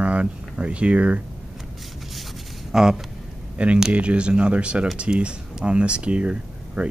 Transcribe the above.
Rod right here up. It engages another set of teeth on this gear right